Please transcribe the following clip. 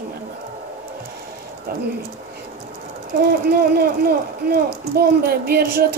Merda. No, no, no, no, no, bombę, bierze.